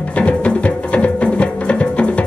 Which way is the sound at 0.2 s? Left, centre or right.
Left.